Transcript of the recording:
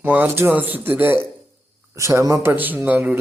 March മാസത്തിലെ ക്ഷേമ pension.